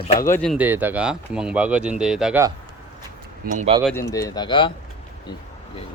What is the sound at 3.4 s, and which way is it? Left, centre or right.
Speech, right.